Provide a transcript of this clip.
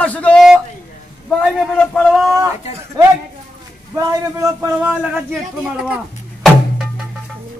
सुनो, बड़ाई में बड़ो पड़वा, एक बड़ाई में बड़ो पड़वा लगा जेठ को मड़वा।